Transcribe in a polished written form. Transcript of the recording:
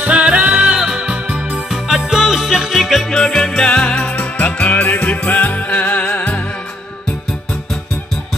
Sarap at kung siksik at maganda, baka libre pa.